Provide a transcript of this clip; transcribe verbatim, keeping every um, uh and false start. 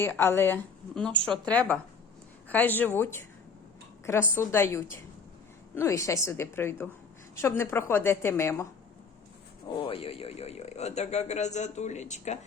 Але, ну що треба, хай живуть, красу дають. Ну і ще сюди пройду, щоб не проходити мимо. Ой-ой-ой-ой, отака красотулечка.